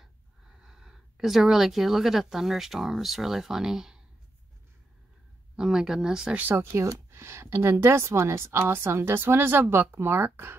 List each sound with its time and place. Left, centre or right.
0.6 s speech: centre
5.6 s speech: centre
6.5 s a woman's voice: right
6.8 s a woman's voice: right